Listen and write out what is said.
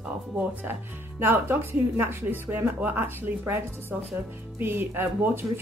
of water. Now, dogs who naturally swim were actually bred to sort of be water